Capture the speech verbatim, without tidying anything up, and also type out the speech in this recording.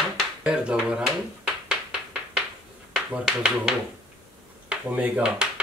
غير دوران مركزه أوميغا.